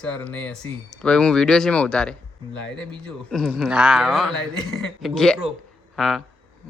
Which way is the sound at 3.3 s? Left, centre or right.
Centre.